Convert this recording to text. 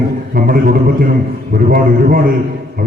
നമ്മുടെ കുടുംബത്തിനും ഒരുപാട് ഒരുപാട്.